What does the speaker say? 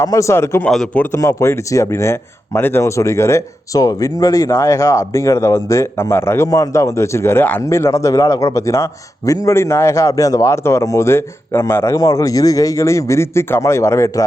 கமல் சாருக்கும் அது பொருத்தமாக போயிடுச்சு அப்படின்னு மணிரத்னம் சொல்லியிருக்காரு. ஸோ விண்வெளி நாயகா அப்படிங்கிறத வந்து நம்ம ரகுமான் தான் வந்து வச்சிருக்காரு. அண்மையில் நடந்த விழாவில் கூட பார்த்தீங்கன்னா விண்வெளி நாயகா அப்படின்னு அந்த வார்த்தை வரும்போது நம்ம ரகுமான் அவர்கள் இரு கைகளையும் விரித்து கமலை வரவேற்றார்.